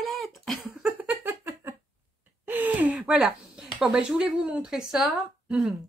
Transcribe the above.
Voilà. Bon, ben, je voulais vous montrer ça.